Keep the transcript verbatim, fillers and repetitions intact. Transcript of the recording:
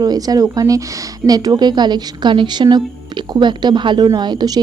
রয়েছে, আর ওখানে নেটওয়ার্কের কালেকশ কানেকশানও খুব একটা ভালো নয়, তো সেই।